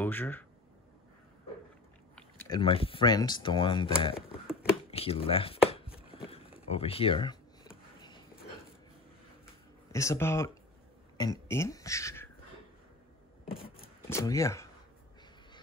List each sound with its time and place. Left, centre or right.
0.0 s speech: centre
2.1 s speech: centre
4.9 s chopping: centre
9.9 s speech: centre
14.0 s speech: centre